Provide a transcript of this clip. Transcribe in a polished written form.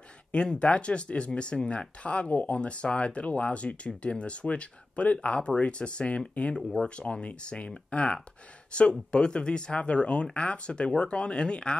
And that just is missing that toggle on the side that allows you to dim the switch, but it operates the same and works on the same app. So both of these have their own apps that they work on, and the app